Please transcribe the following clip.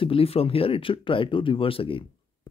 From here it should try to reverse again.